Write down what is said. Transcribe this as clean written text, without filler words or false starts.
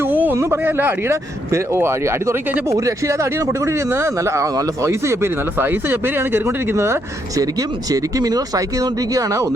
ഒന്നും പറയാനില്ല. അടിയുടെ അടി തുടങ്ങി കഴിഞ്ഞപ്പോൾ ഒരു രക്ഷയില്ലാത്ത അടിയാണ് പൊട്ടിക്കൊണ്ടിരിക്കുന്നത്. നല്ല സൈസ് ചെപ്പേരി, നല്ല സൈസ് ചെപ്പേരിയാണ് കയറിക്കൊണ്ടിരിക്കുന്നത്. ശരിക്കും മീനുകൾ സ്ട്രൈക്ക് ചെയ്തുകൊണ്ടിരിക്കുകയാണ്.